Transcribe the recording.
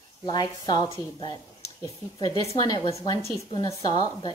like salty, but for this one it was 1 teaspoon of salt, but